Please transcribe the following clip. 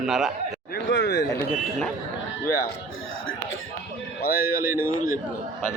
ఎట్లా చెప్తున్నా? 15,800 చెప్పిన.